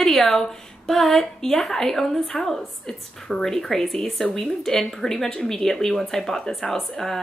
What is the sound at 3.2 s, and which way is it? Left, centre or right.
Speech, centre.